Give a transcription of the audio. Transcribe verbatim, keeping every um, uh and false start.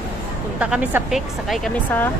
Punta kami sa P I C, sakay kami sa